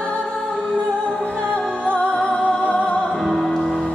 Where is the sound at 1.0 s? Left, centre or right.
Left.